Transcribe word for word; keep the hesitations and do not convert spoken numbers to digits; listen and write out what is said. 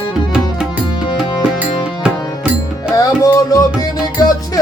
এমন দিন গেছে।